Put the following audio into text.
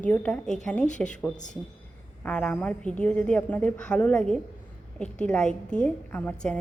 ভিডিওটা এখানেই শেষ করছি। আর আমার ভিডিও যদি আপনাদের ভালো লাগে, একটি লাইক দিয়ে আমার চ্যানেল।